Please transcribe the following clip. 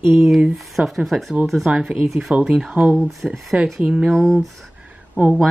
Is soft and flexible, designed for easy folding, holds 30 mils or 1